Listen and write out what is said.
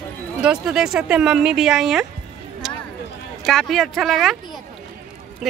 दोस्तों देख सकते हैं मम्मी भी आई हैं, काफ़ी अच्छा लगा।